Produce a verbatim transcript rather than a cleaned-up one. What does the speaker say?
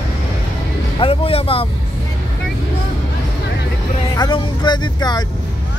Ano po yan, ma'am? Card po. Anong credit card?